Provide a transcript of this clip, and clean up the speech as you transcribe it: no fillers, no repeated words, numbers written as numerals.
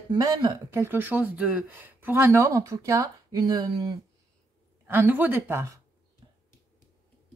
Même quelque chose de, pour un homme en tout cas, un nouveau départ.